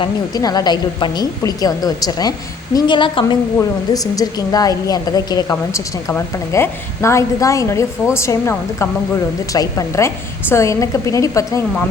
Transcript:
தண்ணி ஊற்றி நல்லா டைல்யூட் பண்ணி புளிக்க வந்து வச்சிடுறேன். நீங்கள்லாம் கம்மங்கூழ் வந்து செஞ்சுருக்கீங்களா இல்லையான்றதை கீழே comment section comment பண்ணுங்கள். நான் இதுதான் என்னுடைய ஃபர்ஸ்ட் டைம் நான் வந்து கம்மங்கூழ் வந்து ட்ரை பண்ணுறேன். ஸோ எனக்கு பின்னாடி பார்த்தீங்கன்னா எங்கள் மாமி.